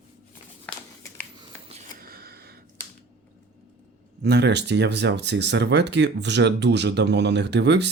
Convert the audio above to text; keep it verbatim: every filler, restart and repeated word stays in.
Нарешті я взяв ці серветки, вже дуже давно на них дивився.